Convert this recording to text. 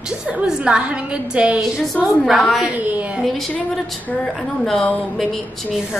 Just was not having a good day. She just was not. Grumpy. Maybe she didn't go to church. I don't know. Maybe she needed her.